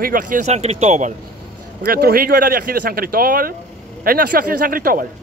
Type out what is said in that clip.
Trujillo aquí en San Cristóbal. Porque Trujillo era de aquí de San Cristóbal. Él nació aquí en San Cristóbal.